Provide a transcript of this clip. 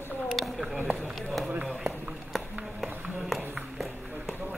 お疲れ様でした。